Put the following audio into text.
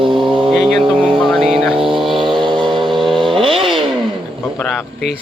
Yan yung tumumba kanina. Nagpa-practice.